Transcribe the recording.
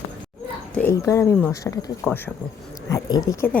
তো এইবার আমি মশলাটাকে কষাবো। আর এদিকে।